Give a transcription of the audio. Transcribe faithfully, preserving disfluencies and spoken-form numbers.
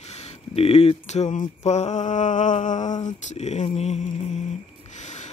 Di tempat ini.